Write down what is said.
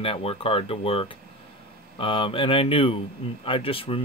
Network hard to work. And I knew, I just